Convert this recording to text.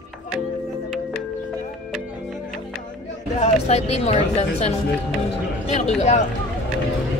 Slightly more dense and enak juga.